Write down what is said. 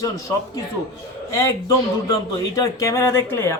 সব কিছু একদম দুর্দান্ত। এইটার ক্যামেরা দেখলে।